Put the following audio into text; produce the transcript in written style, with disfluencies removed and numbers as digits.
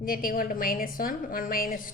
Z equal to minus 1, 1 minus.